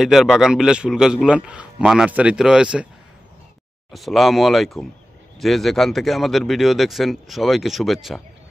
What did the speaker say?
চাহিদার বাগান বিলাস ফুল গাছগুলান মা নার্সারিতে রয়েছে। আসসালামু আলাইকুম। যে যেখান থেকে আমাদের ভিডিও দেখছেন সবাইকে শুভেচ্ছা।